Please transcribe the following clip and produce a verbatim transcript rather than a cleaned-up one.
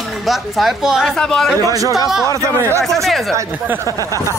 Vai, sai fora. Essa bola. Ele vai jogar fora também. Essa mesa.